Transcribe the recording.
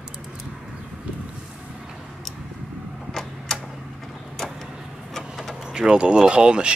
Drilled a little hole in the